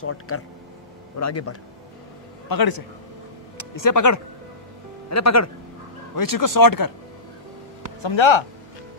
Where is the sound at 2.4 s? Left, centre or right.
Left.